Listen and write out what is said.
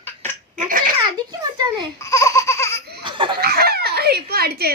മച്ചാനെ അടിക്ക് മച്ചാനെ. ഇപ്പൊ അടിച്ചേ.